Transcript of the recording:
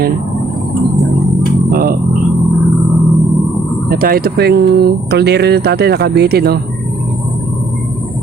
Yan. Oh. Ito po yung kaldero ni tatay, nakabiti, no?